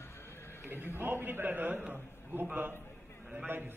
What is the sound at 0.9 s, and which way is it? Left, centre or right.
A man's voice, right.